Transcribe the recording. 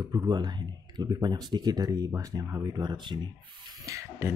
22 lah ini. Lebih banyak sedikit dari Bushnell HW200 ini. Dan